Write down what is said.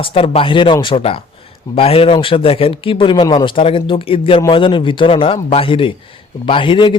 রাস্তার বাহিরের অংশটা, বাহিরের অংশে দেখেন কি পরিমাণ মানুষ। তারা কিন্তু ঈদগাহ ময়দানের ভিতরে না, বাহিরে বাহিরে।